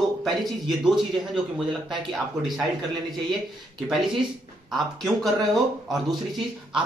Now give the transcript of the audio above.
तो पहली चीज, ये दो चीजें हैं जो कि मुझे लगता है कि आपको डिसाइड कर लेनी चाहिए कि पहली चीज आप क्यों कर रहे हो और दूसरी चीज आप।